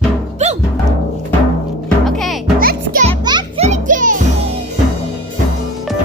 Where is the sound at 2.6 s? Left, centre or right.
Right.